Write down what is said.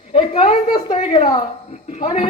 एकांत स्थळी गेला आणि.